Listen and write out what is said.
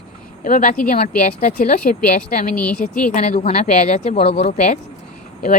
এবার বাকি যে আমার পেঁয়াজটা ছিল সেই পেঁয়াজটা আমি নিয়ে এসেছি। এখানে দুখানা পেঁয়াজ আছে, বড় বড় পেঁয়াজ। এবার